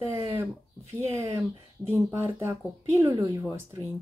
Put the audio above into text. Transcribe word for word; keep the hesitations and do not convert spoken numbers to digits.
Fie din partea copilului vostru.